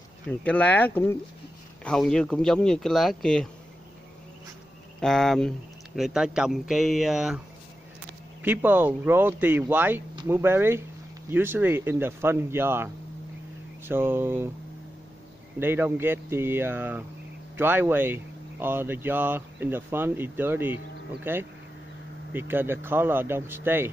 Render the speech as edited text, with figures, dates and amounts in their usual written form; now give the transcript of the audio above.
Cái lá cũng hầu như cũng giống như cái lá kia. Người ta trồng cây people grow the white mulberry usually in the front yard, so they don't get the driveway or the yard in the front is dirty, okay, because the color don't stay.